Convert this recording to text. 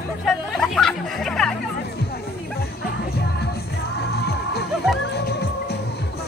Сейчас, подожди. Тихо.